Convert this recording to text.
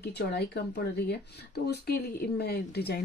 की चौड़ाई कम पड़ रही है, तो उसके लिए मैं डिजाइन।